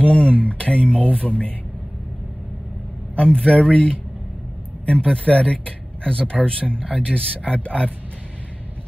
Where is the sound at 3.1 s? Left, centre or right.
Left.